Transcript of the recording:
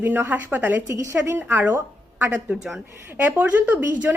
বিভিন্ন হাসপাতালে চিকিৎসাধীন আরও 78 জন। এ পর্যন্ত 20 জনের।